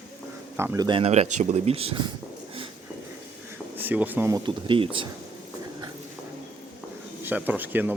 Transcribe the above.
Там людей навряд чи буде більше. Всі в основному тут гріються. Ще трошки.